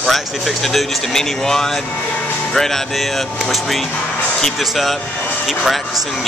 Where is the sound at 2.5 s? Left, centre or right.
Centre.